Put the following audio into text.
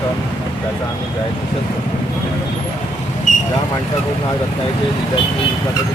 त्याचा आम्ही जाहीर निषेध करतो. ज्या माणसाकडून आज रत्नागिरी जिल्ह्याची विकासाची.